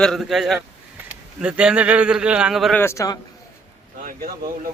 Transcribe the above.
வர்றதுக்காக இந்த தேர்ந்தெடுக்கிறதுக்கு நாங்கள் படுற கஷ்டம். இங்கே தான்.